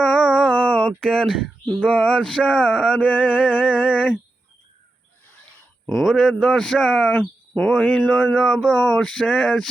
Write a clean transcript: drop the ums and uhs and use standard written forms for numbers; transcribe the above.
দশা রে, ওরে দশা হইল অবশেষ।